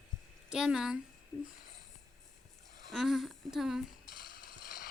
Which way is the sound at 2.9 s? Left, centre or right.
Centre.